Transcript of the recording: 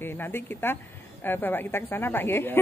Nanti kita bawa kita ke sana Pak nggih.